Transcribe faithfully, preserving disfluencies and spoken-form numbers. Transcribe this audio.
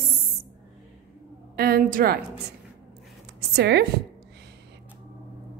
And right. Serve.